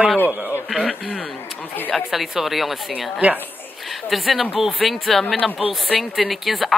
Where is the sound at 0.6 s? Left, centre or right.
Centre.